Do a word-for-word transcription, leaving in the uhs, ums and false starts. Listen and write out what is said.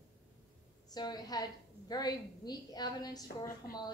So it had very weak evidence for homologous.